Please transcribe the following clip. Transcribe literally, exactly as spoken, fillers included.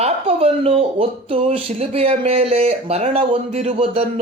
ಪಾಪವನ್ನು ಹೊತ್ತು ಶಿಲುಬೆಯ ಮೇಲೆ ಮರಣ ಹೊಂದಿರುವುದನ್ನು.